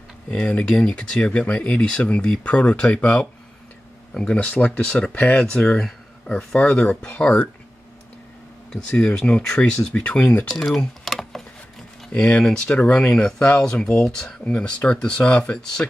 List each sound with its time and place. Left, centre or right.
0.3 s speech: centre
8.9 s speech: centre
10.5 s typing: centre
12.1 s speech: centre